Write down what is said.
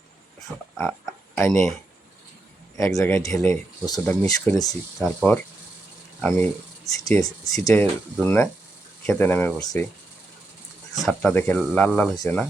আইনে এক জায়গায় ঢেলে বস্তুটা মিক্স করেছি। তারপর আমি ছিটের জন্য খেতে নেমে পড়ছি। সারটা দেখে লাল লাল হয়েছে না?